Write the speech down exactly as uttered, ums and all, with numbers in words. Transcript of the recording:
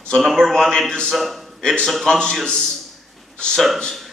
So number one, it is a, it's a conscious search.